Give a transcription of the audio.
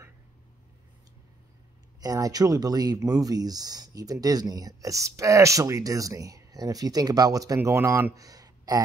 And I truly believe movies, even Disney, especially Disney. And if you think about what's been going on